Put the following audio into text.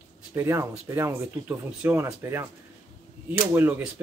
Speriamo, speriamo che tutto funziona, speriamo. Io quello che spero.